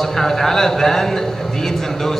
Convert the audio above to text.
Subhanahu wa ta'ala than deeds in those